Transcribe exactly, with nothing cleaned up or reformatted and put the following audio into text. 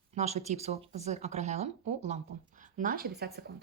Нашу тіпсу з акригелем у лампу на шістдесят секунд.